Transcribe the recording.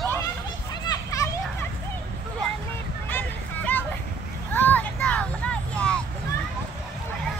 Oh, no, not yet.